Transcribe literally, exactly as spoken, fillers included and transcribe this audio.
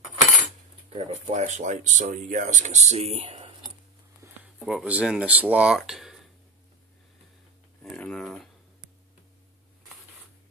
Grab a flashlight so you guys can see what was in this lock. And uh,